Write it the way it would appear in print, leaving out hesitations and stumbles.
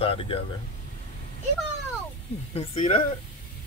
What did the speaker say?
Together. You see that?